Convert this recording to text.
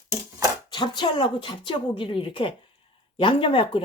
잡채하려고 잡채 고기를 이렇게 양념해갖고.